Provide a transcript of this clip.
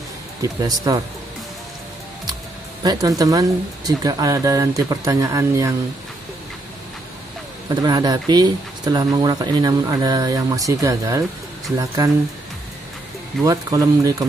di Play Store. Baik teman-teman, jika ada nanti pertanyaan yang teman-teman hadapi setelah menggunakan ini namun ada yang masih gagal, silahkan buat kolom di